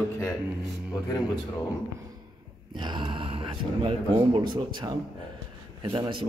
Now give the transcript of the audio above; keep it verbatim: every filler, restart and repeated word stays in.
이렇게 음. 뭐 되는 것처럼. 야, 정말 보면 볼수록 참 대단하신.